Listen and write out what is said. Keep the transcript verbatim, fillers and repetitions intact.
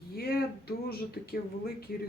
Є дуже таке велике.